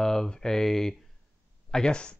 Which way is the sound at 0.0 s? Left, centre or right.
Centre.